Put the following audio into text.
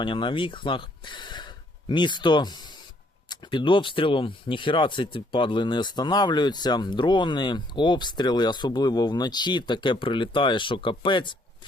На вікнах. Місто під обстрілом, ніхера ці падли не останавливаються, дрони, обстріли, особливо вночі, таке прилітає, що капець.